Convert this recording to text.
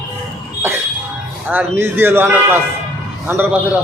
আর নিচ দিয়ে হলো আন্ডারপাস, আন্ডারপাসের।